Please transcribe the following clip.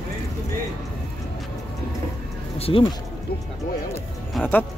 Conseguimos? Ah, tá.